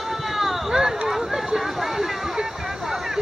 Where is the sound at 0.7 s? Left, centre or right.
Centre.